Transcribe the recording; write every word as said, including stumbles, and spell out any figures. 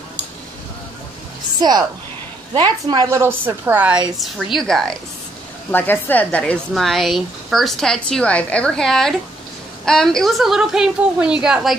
So, that's my little surprise for you guys. Like I said, that is my first tattoo I've ever had. Um, it was a little painful when you got like